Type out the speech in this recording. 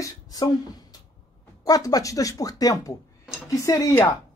São 4 batidas por tempo, que seria.